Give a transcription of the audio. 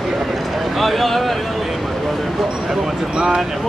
Everyone's in line.